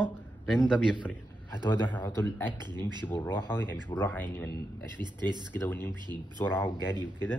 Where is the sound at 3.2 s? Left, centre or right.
Centre.